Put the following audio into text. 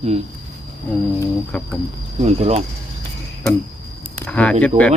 อ๋อ ครับผม มันตัวรอง กัน 578